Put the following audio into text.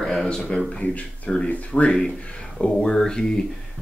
As about page 33, where he